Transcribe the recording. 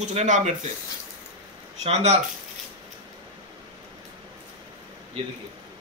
पूछ लेना आप मेरे से। शानदार, ये देखिए।